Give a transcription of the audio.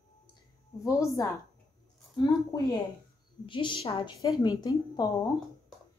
Vou usar uma colher de chá de fermento em pó.